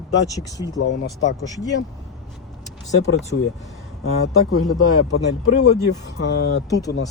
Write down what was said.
Датчик світла у нас також є. Все працює. Так виглядає панель приладів. Тут у нас